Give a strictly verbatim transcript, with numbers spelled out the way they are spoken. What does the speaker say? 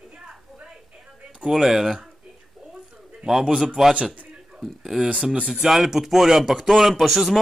Takole je, ne. Malo bo za plačati. E, sem na socialni podpori, ampak tole pa še.